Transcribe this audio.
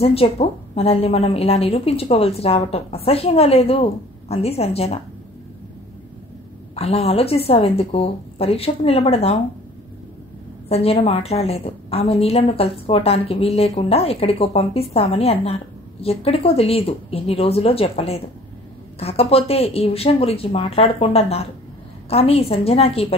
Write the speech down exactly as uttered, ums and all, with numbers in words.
నిజం చెప్పు, మనల్ని మనం ఇలా నిరూపించుకోవలసి రావటం అసహ్యంగా లేదు అంది సంజన. అలా ఆలోచిస్తావెందుకు, పరీక్షకు నిలబడదాం. సంజన మాట్లాడలేదు. ఆమె నీలంను కలుసుకోవటానికి వీల్లేకుండా ఎక్కడికో పంపిస్తామని అన్నారు. ఎక్కడికో తెలియదు, ఎన్ని రోజులో చెప్పలేదు. కాకపోతే ఈ విషయం గురించి మాట్లాడకుండా అన్నారు. కానీ సంజనాకి.